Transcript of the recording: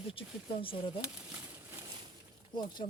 Çıktıktan sonra da bu akşam.